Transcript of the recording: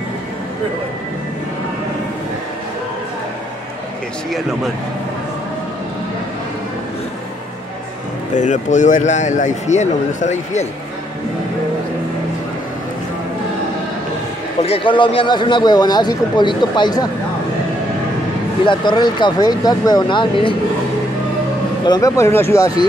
Qué cielo, man. Pero no he podido ver la Eiffel, ¿dónde está la Eiffel? ¿Por qué Colombia no hace una huevonada así con Pueblito Paisa? Y la Torre del Café y todas huevonadas, miren. Colombia puede ser una ciudad así.